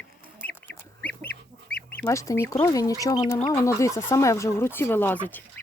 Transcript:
Бачите, ні крові, нічого нема. Воно, дивіться, саме вже в руці вилазить.